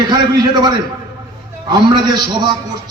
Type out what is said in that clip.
যেখানে খুশি যেতে পারেন। আমরা যে সভা করছি।